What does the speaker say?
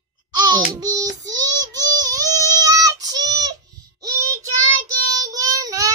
A, B, C, D, E, F, G, H, I, K, L, M,